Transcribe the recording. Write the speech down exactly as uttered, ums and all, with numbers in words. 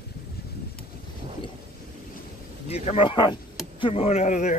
Yeah, come on. Come on out of there.